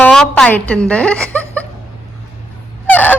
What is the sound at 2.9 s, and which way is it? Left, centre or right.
Fowl, centre.